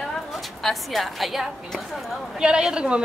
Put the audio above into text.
Vamos hacia allá, que no sé dónde vamos. Y ahora hay otro como